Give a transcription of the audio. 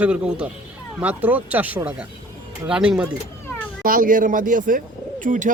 কবুতর মাত্র 400 টাকা, রানিং মাদি। লাল গিয়ারের মাদি আছে, চুইঠা।